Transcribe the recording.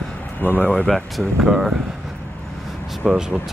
I'm on my way back to the car. Suppose we'll